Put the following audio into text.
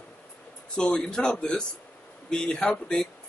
So instead of this, we have to take